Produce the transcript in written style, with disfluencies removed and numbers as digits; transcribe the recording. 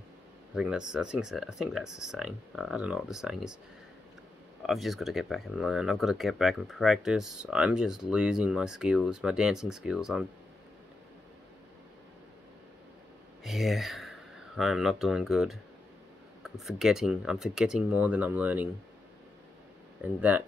I think that's the saying. I don't know what the saying is. I've just got to get back and learn. I've got to get back and practice. I'm just losing my skills, my dancing skills. I'm not doing good. I'm forgetting more than I'm learning. And that